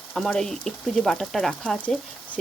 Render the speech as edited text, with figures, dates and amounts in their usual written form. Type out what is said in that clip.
আমার এই একটু যে বাটারটা রাখা আছে।